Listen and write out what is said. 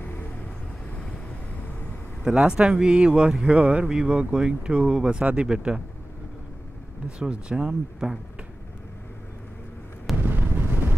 The last time we were here, we were going to Basadi Betta. This was jam-packed.